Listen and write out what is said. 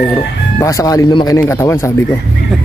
Baka sakaling lumaki na yung katawan, sabi ko.